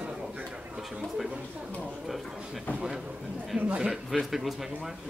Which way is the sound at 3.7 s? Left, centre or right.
Right.